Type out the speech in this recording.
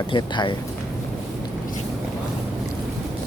ประเทศไทย